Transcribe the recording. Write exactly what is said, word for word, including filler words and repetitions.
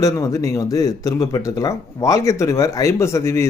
வந்து நீங்கள் வந்து திரும்ப பெற்றுக்கலாம். வாழ்க்கை துணைவர் ஐம்பது சதவீதம்.